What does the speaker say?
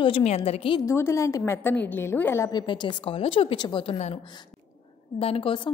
రోజు మీ అందరికీ దూది లాంటి మెత్తని ఇడ్లీలు ఎలా ప్రిపేర్ చేసుకోవాలో చూపించబోతున్నాను. దానికోసం